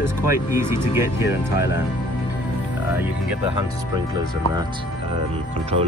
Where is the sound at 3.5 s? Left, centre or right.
Centre.